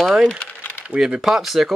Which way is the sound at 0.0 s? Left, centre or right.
Centre.